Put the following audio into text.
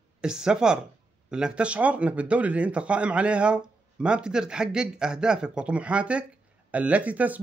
السفر لأنك تشعر أنك بالدولة اللي أنت قائم عليها ما بتقدر تحقق أهدافك وطموحاتك التي تسبق.